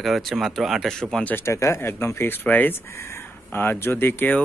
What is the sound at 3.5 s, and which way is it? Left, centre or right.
Speech, left.